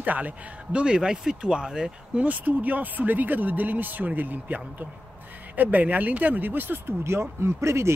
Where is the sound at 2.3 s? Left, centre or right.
Right.